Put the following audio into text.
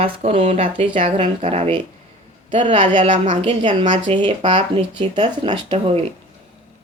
करून रात्री जागरण करावे, तर राजाला मागील जन्माचे हे पाप निश्चितच नष्ट होईल.